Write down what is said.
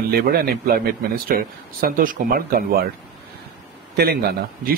Labour and Employment Minister Santosh Kumar Gangwar. Telangana, G.